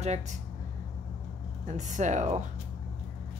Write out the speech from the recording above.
And so